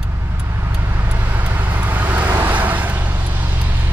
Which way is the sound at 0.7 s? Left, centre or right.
Right.